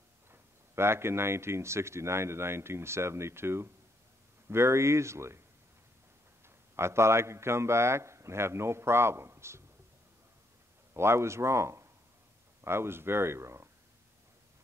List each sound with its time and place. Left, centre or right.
0.3 s speech: right
6.4 s a man's voice: right
10.9 s a man's voice: right